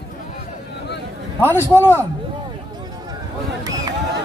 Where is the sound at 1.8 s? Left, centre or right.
Centre.